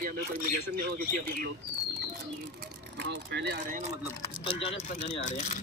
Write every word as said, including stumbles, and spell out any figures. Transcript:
हमें कोई इमिग्रेशन नहीं होगा क्योंकि अभी हम लोग हाँ पहले आ रहे हैं ना, मतलब अनजाने अनजाने आ रहे हैं।